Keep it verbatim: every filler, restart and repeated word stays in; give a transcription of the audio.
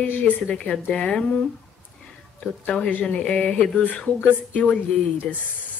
Esse daqui é Dermo Total Regene... é, reduz rugas e olheiras.